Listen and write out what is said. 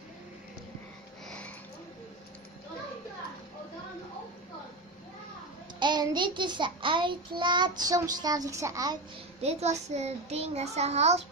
En dit is de uitlaat. Soms laat ik ze uit. Dit was de ding, zijn hals.